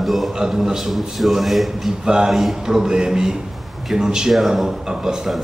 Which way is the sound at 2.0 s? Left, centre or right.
Centre.